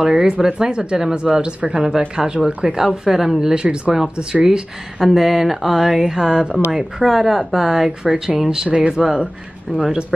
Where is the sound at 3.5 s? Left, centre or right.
Right.